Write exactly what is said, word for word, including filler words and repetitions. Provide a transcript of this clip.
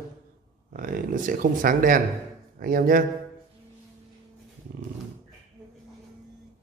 Đấy, nó sẽ không sáng đèn anh em nhé.